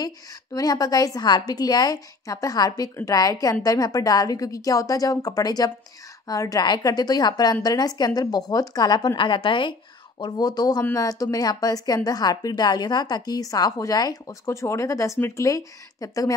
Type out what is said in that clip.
तो मैंने यहाँ पर गाइस हार्पिक लिया है, यहाँ पर हार्पिक ड्रायर के अंदर मैं यहाँ पर डाल रही हूँ, क्योंकि क्या होता है जब हम कपड़े जब ड्राई करते तो यहाँ पर अंदर ना इसके अंदर बहुत कालापन आ जाता है, और वो तो मैंने यहाँ पर इसके अंदर हार्पिक डाल दिया था ताकि साफ़ हो जाए। उसको छोड़ दिया था 10 मिनट के लिए, जब तक मैं।